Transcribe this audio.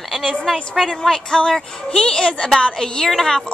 In his nice red and white color. He is about a year and a half